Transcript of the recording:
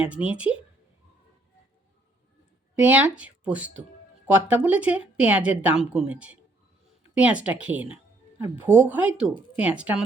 পেঁয়াজ নিয়েছি, পেঁয়াজ পোস্ত। কর্তা বলেছে পেঁয়াজের দাম কমেছে, পেঁয়াজটা খেয়ে না, আর ভোগ হয় তো পেঁয়াজটা।